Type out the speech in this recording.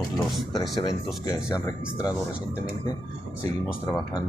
Los tres eventos que se han registrado recientemente, seguimos trabajando.